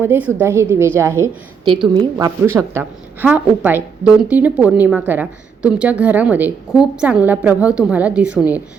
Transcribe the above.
मध्ये सुद्धा हे दिवे जे आहे ते तुम्ही वापरू शकता. हा उपाय 2-3 पौर्णिमा करा, तुमच्या घरामध्ये खूप चांगला प्रभाव तुम्हाला दिसून येईल.